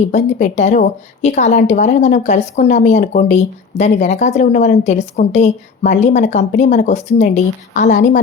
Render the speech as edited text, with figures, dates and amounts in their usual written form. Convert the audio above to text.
ఇబ్బంది పెట్టారో ఇక అలాంటి వాళ్ళని మనం కలుసుకున్నామే అనుకోండి, దాని వెనకాతల ఉన్న వాళ్ళని తెలుసుకుంటే మళ్ళీ మన కంపెనీ మనకు వస్తుందండి. అలా అని.